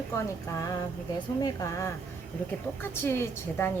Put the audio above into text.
거니까 근데 소매가 이렇게 똑같이 재단이.